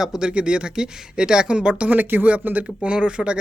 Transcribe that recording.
আপুদেরকে দিয়ে থাকি। এটা এখন বর্তমানে কেউ আপনাদেরকে 1500 টাকা।